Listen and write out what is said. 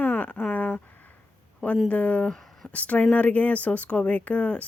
ಒಂದು ಸ್ಟ್ರೈನರ್ಗೆ ಸೋಸ್ಕೋಬೇಕು.